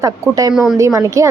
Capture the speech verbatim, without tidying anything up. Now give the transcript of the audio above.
తక్కువ టైంలో ఉంది మనకి.